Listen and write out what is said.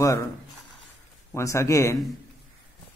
Once again.